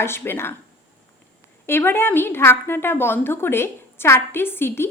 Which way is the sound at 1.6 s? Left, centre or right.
Left.